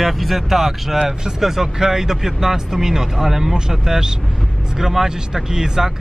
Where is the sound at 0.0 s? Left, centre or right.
Centre.